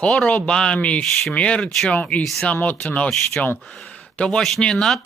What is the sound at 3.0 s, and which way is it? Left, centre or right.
Speech, centre.